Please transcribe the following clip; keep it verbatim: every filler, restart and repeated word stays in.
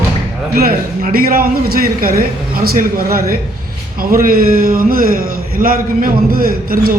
இல்லை, நடிகராக வந்து விஜய் இருக்கார், அரசியலுக்கு வர்றாரு. அவர் வந்து எல்லாருக்குமே வந்து தெரிஞ்ச.